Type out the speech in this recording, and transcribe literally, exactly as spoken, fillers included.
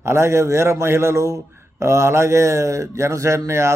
అలాగే వీర మహిళలు, అలాగే జనసేనని.